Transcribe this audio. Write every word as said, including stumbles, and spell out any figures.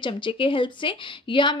चमचे के हेल्प से, या।